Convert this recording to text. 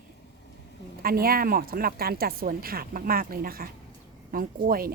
อันเนี้ยเหมาะสำหรับการจัดสวนถาดมาก ๆ เลยนะคะ น้องกล้วยเนี่ย